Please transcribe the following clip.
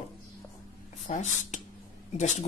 First just